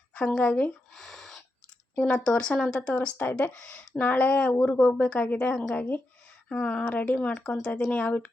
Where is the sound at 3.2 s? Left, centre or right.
Left.